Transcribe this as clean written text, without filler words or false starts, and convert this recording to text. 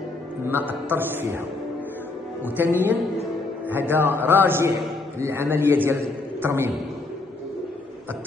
ما اثرش فيها. وثانيا هذا راجع للعملية ديال الترميم.